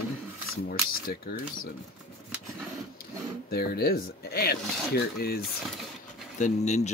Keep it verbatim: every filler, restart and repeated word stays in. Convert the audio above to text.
Some more stickers, and there it is. And here is the Ninja.